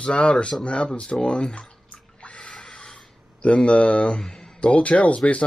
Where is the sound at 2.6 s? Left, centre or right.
Centre.